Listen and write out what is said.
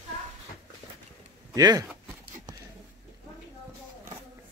Yeah.